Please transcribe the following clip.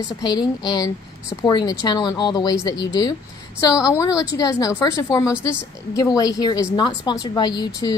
Participating and supporting the channel in all the ways that you do. So I want to let you guys know, first and foremost, this giveaway here is not sponsored by YouTube.